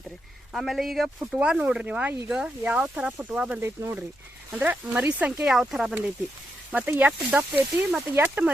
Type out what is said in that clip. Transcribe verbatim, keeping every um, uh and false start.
ಆಮೇಲೆ ಈಗ ಪುಟ್ವಾ ನೋಡ್ರಿ ನೀವು, ಈಗ ಯಾವ ಥರ ಪುಟ್ವಾ ಬಂದೈತಿ ನೋಡ್ರಿ. ಅಂದ್ರೆ ಮರಿ ಸಂಖ್ಯೆ ಯಾವ ಥರ ಬಂದೈತಿ, ಮತ್ತು ಎಷ್ಟ್ ದಪ್ಪ ಐತಿ, ಮತ್ತು ಎಷ್ಟ್.